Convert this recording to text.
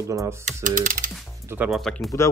Do nas dotarła w takim pudełku.